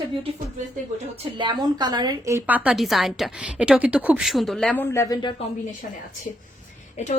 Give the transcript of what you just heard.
Beautiful dress দেখবো, এটা হচ্ছে লেমন কালারের এই পাতা ডিজাইনটা, এটাও কিন্তু খুব সুন্দর, লেমন ল্যাভেন্ডার কম্বিনেশনে আছে। এটাও।